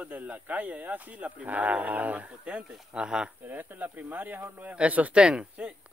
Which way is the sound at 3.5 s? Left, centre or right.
Right.